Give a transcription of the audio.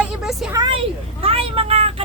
Hi, Ibesi, hi! Hi, mga.